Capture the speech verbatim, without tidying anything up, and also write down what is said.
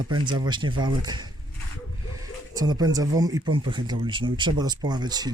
Napędza właśnie wałek, co napędza W O M i pompę hydrauliczną i trzeba rozpoławiać silnik.